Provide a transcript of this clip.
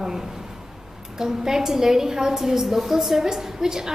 Compared to learning how to use local servers, which